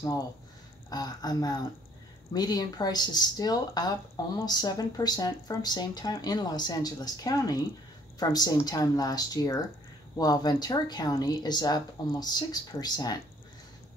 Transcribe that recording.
Small amount. Median price is still up almost 7% from same time in Los Angeles County from same time last year, while Ventura County is up almost 6%.